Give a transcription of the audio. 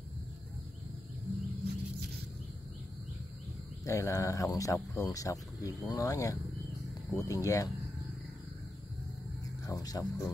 Đây là hồng sọc, hường sọc gì cũng nói nha, của Tiền Giang. Hồng sọc, hường.